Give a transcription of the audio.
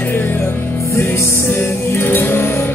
They said you're.